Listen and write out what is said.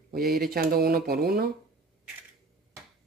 Voy a ir echando uno por uno.